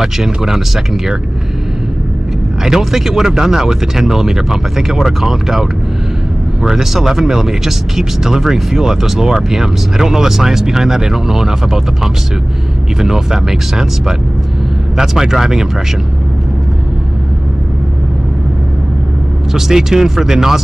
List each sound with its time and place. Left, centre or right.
0.0 s speech: centre
2.6 s speech: centre
19.5 s speech: centre